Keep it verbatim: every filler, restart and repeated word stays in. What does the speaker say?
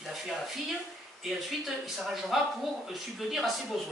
Il a fait à la fille, et ensuite il s'arrangera pour subvenir à ses besoins.